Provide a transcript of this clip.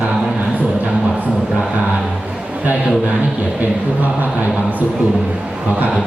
การบริหารส่วนจังหวัดสมุทรปราการ ได้กรุณาให้เกียรติเป็นผู้ทอดผ้าไตรบังสุกุลขอกราบเรียน